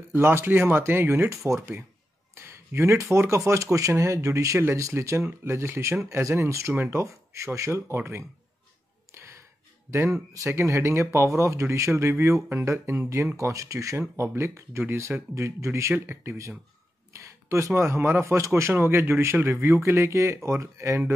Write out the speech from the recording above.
Lastly हम आते हैं यूनिट 4 पे। यूनिट 4 का फर्स्ट क्वेश्चन है judicial legislation as an instrument of social ordering. Then second heading है power of judicial review under Indian constitution oblique judicial activism. तो इसमें हमारा फर्स्ट क्वेश्चन हो गया जुडिशियल रिव्यू के लेके और एंड।